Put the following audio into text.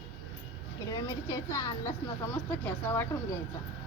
हिरव्या मिरच्याचा आणि लसणाचा मस्त ठेचा वाटून घ्यायचा.